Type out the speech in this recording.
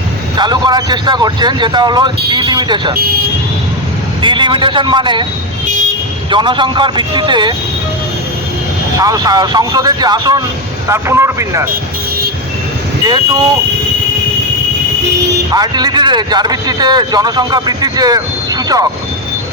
চালু করার চেষ্টা করছেন, যেটা হলো ডিলিমিটেশন। ডিলিমিটেশন মানে জনসংখ্যার ভিত্তিতে সংসদের যে আসন তার পুনর্বিন্যাস। যেহেতু আইডিলিটিতে যার ভিত্তিতে জনসংখ্যা বৃদ্ধির যে সূচক,